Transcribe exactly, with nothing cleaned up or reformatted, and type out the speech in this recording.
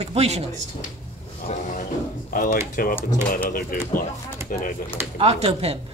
The Completionist. Uh, I liked him up until that other dude left. Then I didn't like him. Octopimp.